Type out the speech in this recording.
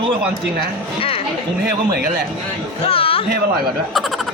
พูดความจริงนะ อ่ะ กรุงเทพก็เหมือนกันแหละ เหรอ กรุงเทพอร่อยกว่าด้วย